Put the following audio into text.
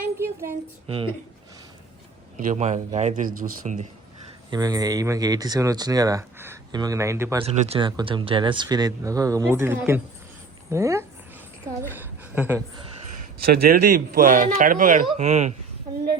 Thank you friends. ఇక మా గాయత్రి చూస్తుంది. ఈమెకి 87 వచ్చింది కదా, ఈమెకి 90% వచ్చింది. నాకు కొంచెం జెలస్ ఫీల్ అవుతుంది. నాకు ఒక మూతి తిప్పింది. కాదు. సో జల్దీ కడప కడప. 100.